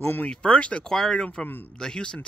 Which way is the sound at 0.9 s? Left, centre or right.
Centre.